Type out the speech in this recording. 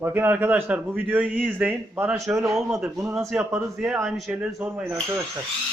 Bakın arkadaşlar, bu videoyu iyi izleyin. Bana şöyle olmadı, bunu nasıl yaparız diye aynı şeyleri sormayın arkadaşlar.